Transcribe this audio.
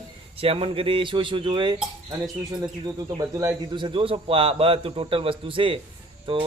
સેમન કરી શું શું જોવે અને શું શું નથી જોતું, તો બધું લાવી દીધું છે. જો છો, બધું ટોટલ વસ્તુ છે તો.